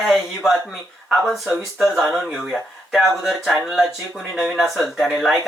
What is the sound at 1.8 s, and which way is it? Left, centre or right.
Speech, centre.